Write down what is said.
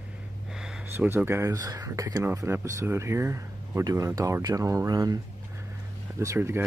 So what's up, guys? We're kicking off an episode here. We're doing a Dollar General run. I just heard the guy.